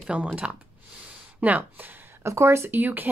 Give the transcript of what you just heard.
Film on top. Now, of course, you can